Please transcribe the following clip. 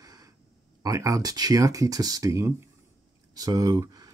I add Chiaki to Steam. So.